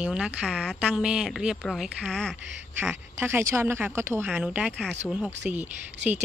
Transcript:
นิ้วนะคะ ตั้งแม่เรียบร้อยค่ะค่ะ ถ้าใครชอบนะคะ ก็โทรหาหนูได้ค่ะ 064 4